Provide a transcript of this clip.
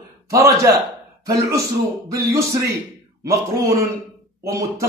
فرجا، فالعسر باليسر مقرون ومتصل.